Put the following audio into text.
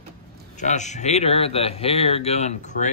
Josh Hader, the hair going crazy.